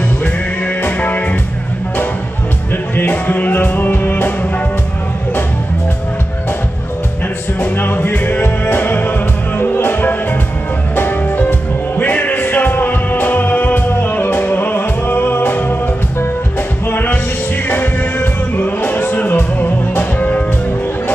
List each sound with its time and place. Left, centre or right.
0.8 s music: left
3.0 s music: left
7.7 s music: left
16.9 s music: left